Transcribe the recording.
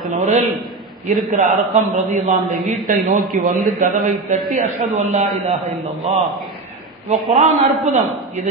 அவர்கள் இருக்கிற அர்கம் ரலியல்லாஹு அன்ஹு வீட்டை நோக்கி வந்து கதவை தட்டி அஷ்ஹது அல்லா இலாஹ இல்லல்லாஹ். இப்போ குர்ஆன் அற்புதம். இது.